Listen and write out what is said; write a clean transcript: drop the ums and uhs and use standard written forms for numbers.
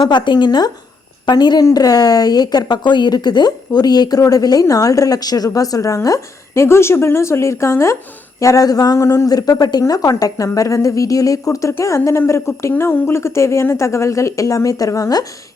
பார்த்தீங்கன்னா 12.5 ஏக்கர் பக்கம் இருக்குது. ஒரு ஏக்கரோட விலை 4.5 லட்சம் ரூபாய் சொல்கிறாங்க. நெகோஷியபிள்னு சொல்லியிருக்காங்க. யாராவது வாங்கணும்னு விருப்பப்பட்டீங்கன்னா காண்டாக்ட் நம்பர் வந்து வீடியோலேயே கொடுத்துருக்கேன். அந்த நம்பரை கூப்பிட்டிங்கன்னா உங்களுக்கு தேவையான தகவல்கள் எல்லாமே தருவாங்க.